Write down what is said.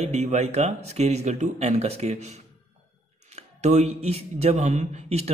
dy का square is equal to N का square. तो इस जब हम इस।